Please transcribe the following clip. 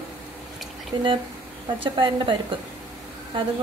പിന്നെ പച്ചപ്പയറിന്റെ പരിപ്പ് അതും.